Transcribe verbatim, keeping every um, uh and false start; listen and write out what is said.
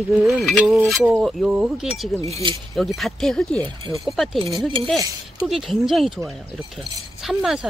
지금 요거 요 흙이 지금 이게 여기 밭의 흙이에요. 요 꽃밭에 있는 흙인데 흙이 굉장히 좋아요. 이렇게 산마사.